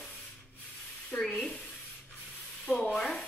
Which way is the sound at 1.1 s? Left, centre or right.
Left.